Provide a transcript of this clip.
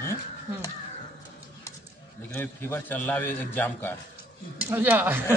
लेकिन अभी फीवर चल रहा है एग्जाम का। अच्छा।